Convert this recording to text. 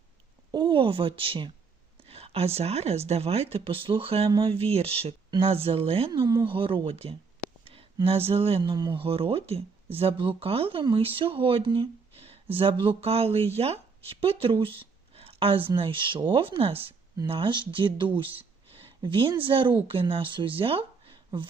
Овочі. А зараз давайте послухаємо віршик «На зеленому городі». На зеленому городі заблукали ми сьогодні. Заблукали я й Петрусь, а знайшов нас наш дідусь. Він за руки нас узяв,